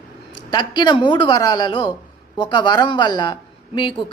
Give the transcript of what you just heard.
తక్కిన 3 వరాలలో ఒక వరం వల్ల మీకు